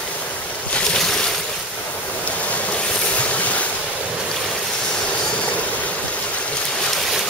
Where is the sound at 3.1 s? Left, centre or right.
Left.